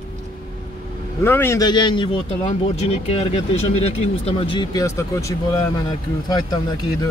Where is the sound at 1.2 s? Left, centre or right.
Centre.